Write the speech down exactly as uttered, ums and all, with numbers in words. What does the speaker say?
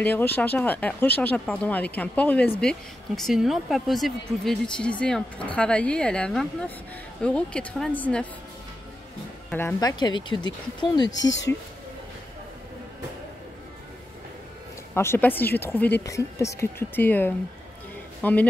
Elle est rechargeable, rechargeable pardon, avec un port U S B. Donc c'est une lampe à poser, vous pouvez l'utiliser hein, pour travailler. Elle est à vingt-neuf euros quatre-vingt-dix-neuf. Elle a un bac avec des coupons de tissu. Alors je sais pas si je vais trouver les prix parce que tout est euh, en